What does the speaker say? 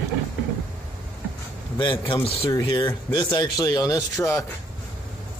Vent comes through here. This actually, on this truck,